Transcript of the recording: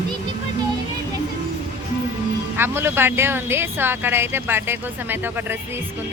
అమ్ములు birthday ఉంది. So అక్కడ అయితే బర్త్డే కోసం అయితే ఒక డ్రెస్ తీసుకుంది.